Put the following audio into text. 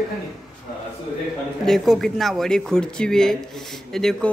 देखो कितना बड़ी खुर्ची भी है ये देखो.